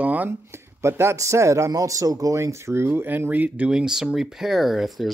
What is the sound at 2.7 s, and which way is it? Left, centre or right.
Speech, right.